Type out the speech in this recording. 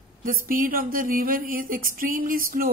The speed of the river is extremely slow.